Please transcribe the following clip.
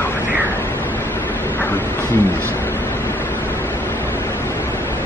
Over there. I heard the keys.